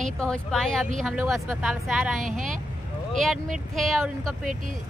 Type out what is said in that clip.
नहीं पहुंच पाए। अभी हम लोग अस्पताल से आ रहे हैं। ये एडमिट थे और इनका पेटी।